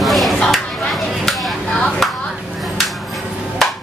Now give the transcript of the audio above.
257ลบลบ